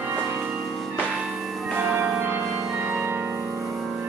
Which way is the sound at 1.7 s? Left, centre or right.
Right.